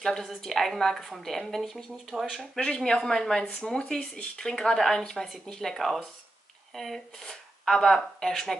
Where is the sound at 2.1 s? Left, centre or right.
Centre.